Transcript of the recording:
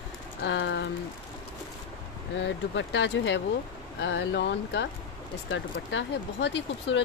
दुपट्टा जो है वो लॉन का इसका दुपट्टा है, बहुत ही खूबसूरत।